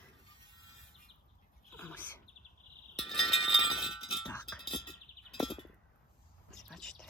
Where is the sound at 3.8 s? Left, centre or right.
Centre.